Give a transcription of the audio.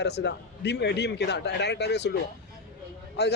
அரசு தான், டிஎம்கே தான், டைரெக்டாகவே சொல்லுவோம். அதுக்கு.